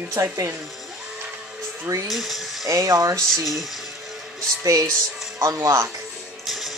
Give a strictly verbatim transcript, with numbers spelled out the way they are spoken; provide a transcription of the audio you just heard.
You type in three A R C space unlock.